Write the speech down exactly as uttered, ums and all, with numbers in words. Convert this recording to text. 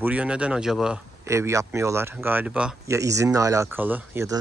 Buraya neden acaba ev yapmıyorlar? Galiba ya izinle alakalı ya da.